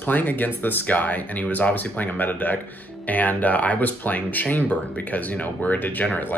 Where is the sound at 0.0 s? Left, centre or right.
Left.